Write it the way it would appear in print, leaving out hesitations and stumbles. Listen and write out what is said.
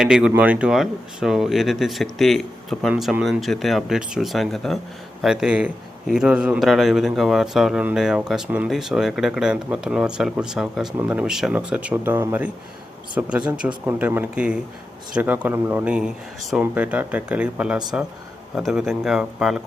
అండి, good morning to all. So ఏదైతే శక్తి తుఫాను సంబంధించి అయితే అప్డేట్స్ చూసాం కదా, అయితే ఈరోజు ఆంధ్రాలో ఏ విధంగా వర్షాలు ఉండే అవకాశం ఉంది, సో ఎక్కడెక్కడ ఎంత మొత్తంలో వర్షాలు కురిసే అవకాశం ఉందనే విషయాన్ని ఒకసారి చూద్దాం మరి. సో ప్రజెంట్ చూసుకుంటే మనకి శ్రీకాకుళంలోని సోంపేట, టెక్కలి, పలాస, అదేవిధంగా పాలకొండ.